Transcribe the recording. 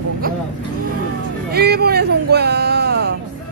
뭔가? 일본에서 온 거야.